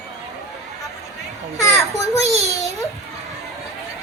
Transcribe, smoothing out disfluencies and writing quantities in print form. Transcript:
ค่ะคุณผู้หญิง